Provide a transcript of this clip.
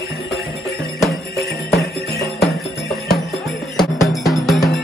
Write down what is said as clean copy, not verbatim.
(no speech)